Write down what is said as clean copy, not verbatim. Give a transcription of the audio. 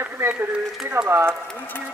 200m 瀬川。